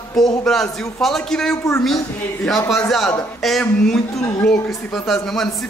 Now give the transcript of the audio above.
Porro Brasil, fala que veio por mim. E rapaziada, é muito louco esse fantasma, mano. Esse